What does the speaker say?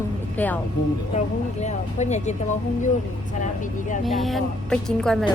อีกแล้ว ตำบักหุ่งอีกแล้ว เพิ่นอยากกินตำบักหุ่งอยู่สนามบินอีกแล้วจ้า แม่น ไปกินก่อนมา